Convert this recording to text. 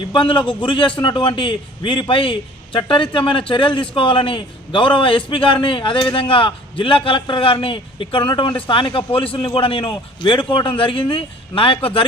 ఇబ్బందులకు గురి చేస్తున్నటువంటి వీరిపై చట్టరీత్యమైన చర్యలు తీసుకోవాలని గౌరవ ఎస్పీ గారిని, అదేవిధంగా జిల్లా కలెక్టర్ గారిని, ఇక్కడ ఉన్నటువంటి స్థానిక పోలీసుల్ని కూడా నేను వేడుకోవటం జరిగింది. నా యొక్క